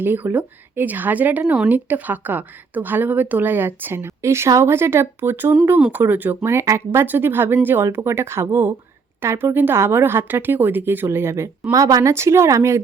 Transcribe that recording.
হলো। এই ঝাঁঝরাটা না অনেকটা ফাঁকা, তো ভালোভাবে তোলা যাচ্ছে না। এই সাও ভাজাটা প্রচণ্ড মুখরোচক, মানে একবার যদি ভাবেন যে অল্প কটা খাবো, তারপর কিন্তু আবারও হাতটা ঠিক ওইদিকেই চলে যাবে। মা বানাচ্ছিল আর আমি।